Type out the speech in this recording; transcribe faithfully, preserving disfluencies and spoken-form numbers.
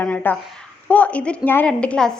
കേട്ടോ. അപ്പോൾ ഇത് ഞാൻ രണ്ട് ഗ്ലാസ്.